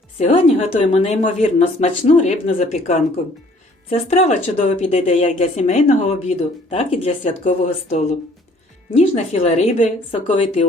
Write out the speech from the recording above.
Сьогодні готуємо неймовірно смачну рибну запіканку. Ця страва чудово підійде як для сімейного обіду, так і для святкового столу. Ніжне філе риби, соковитий